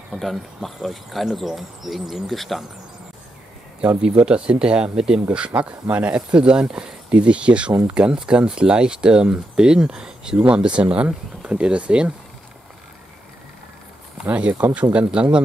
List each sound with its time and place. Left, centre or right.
0.1 s speech: centre
4.0 s speech: right
5.6 s speech: right
14.2 s speech: right